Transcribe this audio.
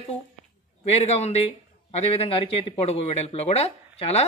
వేరుగా ఉంది. అదేవిధంగా అరిచేతి పొడవు వెడల్పులో కూడా చాలా.